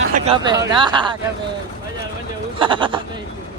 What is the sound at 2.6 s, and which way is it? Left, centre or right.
Speech, centre.